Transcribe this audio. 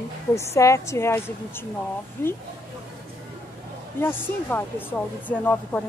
Por R$ 7,29. E assim vai, pessoal, de R$ 19,49.